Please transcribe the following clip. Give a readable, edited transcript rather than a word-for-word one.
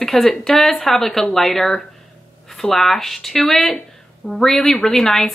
Because it does have like a lighter flash to it. Really, really nice.